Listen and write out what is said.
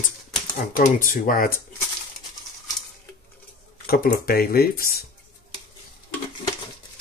I'm going to add a couple of bay leaves.